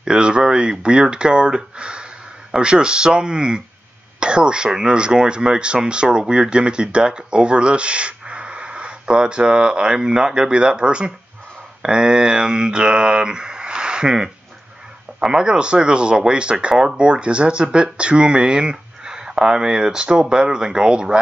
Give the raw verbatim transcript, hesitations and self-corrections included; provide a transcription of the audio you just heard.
It is a very weird card. I'm sure some person is going to make some sort of weird gimmicky deck over this, but uh, I'm not going to be that person. And, um, hmm. I'm not going to say this is a waste of cardboard, because that's a bit too mean. I mean, it's still better than Gold